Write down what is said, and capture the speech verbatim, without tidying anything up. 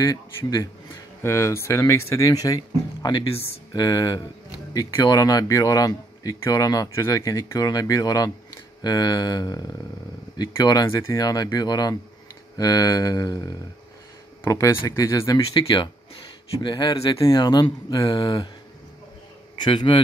Şimdi e, söylemek istediğim şey, hani biz e, iki orana bir oran, iki orana çözerken iki orana bir oran, e, iki oran zeytinyağına bir oran e, propolis ekleyeceğiz demiştik ya. Şimdi her zeytinyağının e, çözme